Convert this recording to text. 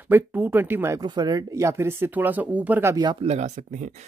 भाई 220 माइक्रोफैराड या फिर इससे थोड़ा सा ऊपर का भी आप लगा सकते हैं।